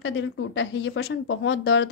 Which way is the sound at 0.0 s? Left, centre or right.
Left.